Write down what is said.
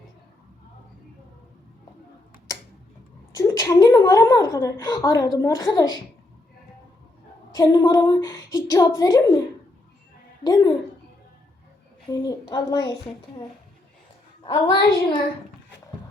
Çünkü kendi numaramı arkadaş aradım arkadaş. Kendi numaramı hiç cevap verir mi? Değil mi? Yani Allah yesin. Allah aşkına.